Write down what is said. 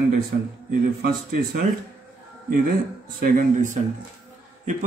Result. இது first result, இது second result. இப்போ